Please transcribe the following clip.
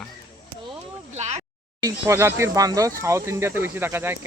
এই প্রজাতির বান্দর সাউথ ইন্ডিয়াতে বেশি দেখা যায়।